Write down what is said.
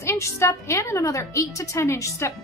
Inch step and another 8 to 10 inch step.